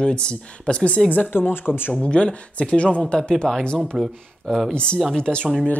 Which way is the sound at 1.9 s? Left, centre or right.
Left.